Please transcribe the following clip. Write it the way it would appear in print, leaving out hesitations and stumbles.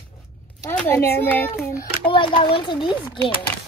An American. Oh my God, one of these gifts.